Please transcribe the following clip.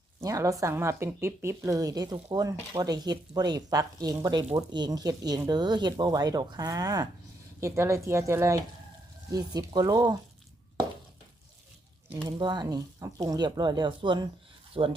เนี่ยเราสั่งมาเป็นปิ๊บๆเลยเด้ทุกคนบ่ได้เฮ็ดบ่ได้ฝักเองบ่ได้บดเองเฮ็ดเองเด้อเฮ็ดบ่ไหวดอกค่ะเฮ็ดแต่ละเทียแต่ละ20กว่าโล นี่เห็นบ่นี่เราปรุงเรียบร้อยแล้วส่วน